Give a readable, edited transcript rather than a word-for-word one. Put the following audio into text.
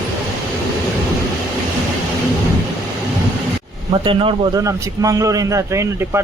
ಮತ್ತೆ ನೋಡ್ಬೋದು, ನಮ್ಮ ಚಿಕ್ಕಮಂಗ್ಳೂರಿಂದ ಟ್ರೈನ್ ಡಿಪಾರ್ಟ್.